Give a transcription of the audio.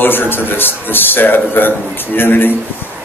Closure to this sad event in the community.